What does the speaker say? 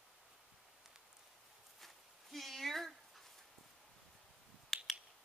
Here.